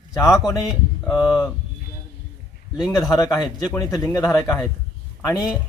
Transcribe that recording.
ज्या कोणी लिंगधारक आहेत, जे कोणी इथं लिंगधारक आहेत आणि.